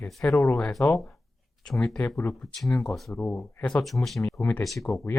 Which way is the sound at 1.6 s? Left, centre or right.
Centre.